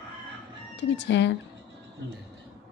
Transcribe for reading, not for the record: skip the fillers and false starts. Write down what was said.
Sakit, sir? Hindi.